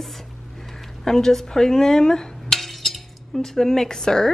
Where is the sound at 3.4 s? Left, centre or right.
Centre.